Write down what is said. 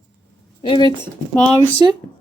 Evet, mavisi.